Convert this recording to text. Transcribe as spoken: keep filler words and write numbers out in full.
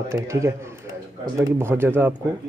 है, ठीक है। मतलब कि बहुत ज़्यादा आपको।